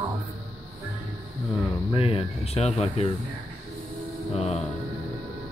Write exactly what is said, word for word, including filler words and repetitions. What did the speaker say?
Oh man, it sounds like they're uh,